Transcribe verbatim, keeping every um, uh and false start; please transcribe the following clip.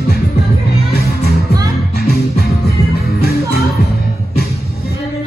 Pump your hands. One, two, circle. And then